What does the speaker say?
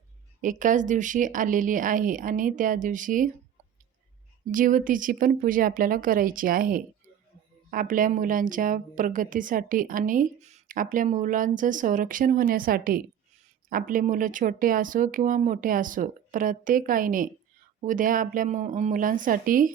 एकाच दिवशी आलेली आहे आणि त्या दिवशी जिवतीची पण पूजा आपल्याला करायची आहे. आपल्या मुलांच्या प्रगतीसाठी आणि आपल्या मुलांचं संरक्षण होण्यासाठी, आपले मुलं छोटे असो किंवा मोठे असो, प्रत्येक आईने उद्या आपल्या मुलांसाठी.